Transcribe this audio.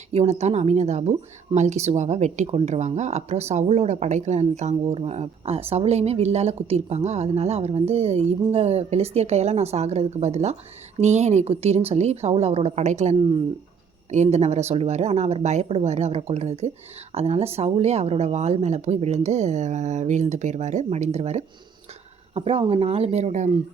யோனத்தான், அமினதாபு, மல்கிசுவாவை வெட்டி கொன்றுவாங்க. அப்புறம் சவுலோட படைக்கலன் தாங்குவோர் சவுலையுமே வில்லால் குத்திருப்பாங்க. அதனால அவர் வந்து இவங்க பெலிஸ்தியர் கையால் நான் சாகிறதுக்கு பதிலாக நீயே என்னை குத்திருன்னு சொல்லி சவுல் அவரோட படைக்கலன் ஏந்தினவரை சொல்லுவார். ஆனால் அவர் பயப்படுவார் அவரை கொல்றதுக்கு. அதனால் சவுலே அவரோட வாள் மேலே போய் விழுந்து போயிடுவார், மடிந்துருவார். அப்புறம் அவங்க 4 பேரோட.